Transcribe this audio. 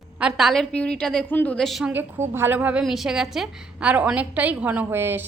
আর তালের পিউরিটা দেখুন দুধের সঙ্গে খুব ভালোভাবে মিশে গেছে আর অনেকটাই ঘন হয়ে এসেছে।